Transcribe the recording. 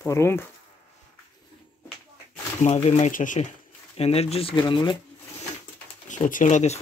Porumb. Mai avem aici și Energis, granule. Soția l-a desfăcut.